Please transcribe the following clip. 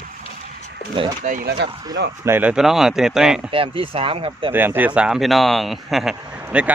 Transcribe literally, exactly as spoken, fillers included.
ครับได้อีกแล้วครับพี่น้อง ได้เลยพี่น้องตัวนี้ตัวนี้ แต้มที่สามครับ แต้มที่สามพี่น้อง ในการ